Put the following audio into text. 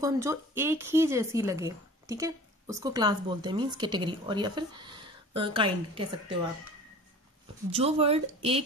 हम जो एक ही जैसी लगे, ठीक है, उसको क्लास बोलते हैं, मीन्स कैटेगरी और या फिर काइंड कह सकते हो आप। जो वर्ड एक